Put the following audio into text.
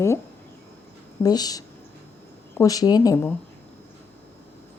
বেশ কষিয়ে নেব।